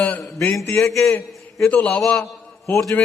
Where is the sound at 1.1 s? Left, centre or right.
Left.